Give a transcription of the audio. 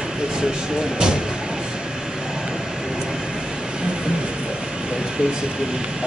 It's their stormwater. So it's basically.